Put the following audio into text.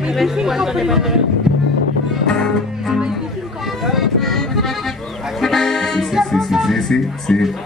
Sí.